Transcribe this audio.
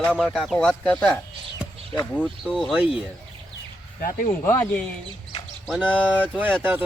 પેલા મારા કાકો વાત કરતા કે ભૂત તો હોય યાર. રાતે ઊંઘવા દે. પણ ચોય અત્યારે તો.